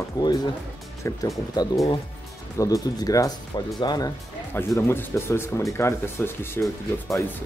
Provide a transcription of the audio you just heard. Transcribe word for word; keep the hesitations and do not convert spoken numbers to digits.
Coisa. Sempre tem um computador, computador tudo de graça, você pode usar, né? Ajuda muitas pessoas a se comunicarem, pessoas que chegam aqui de outros países.